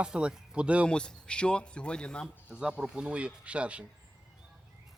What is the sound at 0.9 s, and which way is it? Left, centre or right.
Speech, centre.